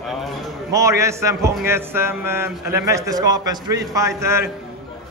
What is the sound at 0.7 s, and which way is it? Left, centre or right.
A man's voice, centre.